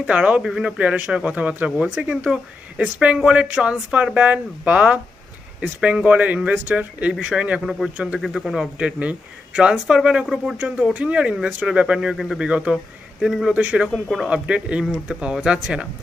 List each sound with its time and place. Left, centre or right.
0.0 s speech: centre
0.7 s speech: right
8.2 s speech: centre
8.7 s speech: centre
10.6 s speech: centre
12.7 s speech: centre
13.5 s speech: centre